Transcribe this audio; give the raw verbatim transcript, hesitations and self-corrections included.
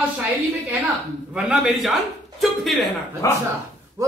शायरी में कहना, वरना मेरी जान चुप ही रहना। अच्छा।